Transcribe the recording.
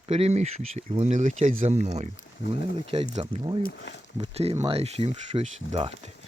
Переміщуйся, і вони летять за мною. І вони летять за мною, бо ти маєш їм щось дати.